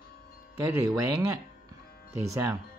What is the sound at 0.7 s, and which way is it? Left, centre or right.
Speech, centre.